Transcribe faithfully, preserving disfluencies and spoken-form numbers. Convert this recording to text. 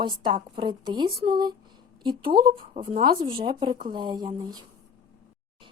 Ось так притиснули, і тулуб в нас вже приклеєний.